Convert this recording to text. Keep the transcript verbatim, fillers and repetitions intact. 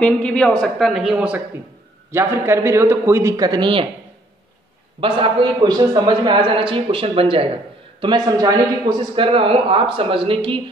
Pen की भी आवश्यकता नहीं हो सकती, या फिर कर भी रहे हो तो कोई दिक्कत नहीं है, बस आपको ये क्वेश्चन समझ में आ जाना चाहिए, क्वेश्चन बन जाएगा। तो मैं समझाने की कोशिश कर रहा हूं, आप समझने की।